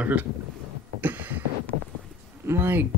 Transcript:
My